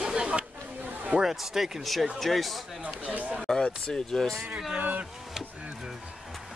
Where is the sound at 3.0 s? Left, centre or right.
Right.